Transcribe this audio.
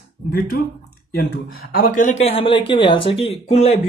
V2 N2। अब कहिलेकाहीँ हामीलाई के भइहाल्छ कि कुनलाई।